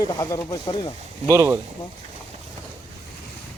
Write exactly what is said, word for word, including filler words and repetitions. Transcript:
एक हजार रुपये खरी ना. बरोबर आहे.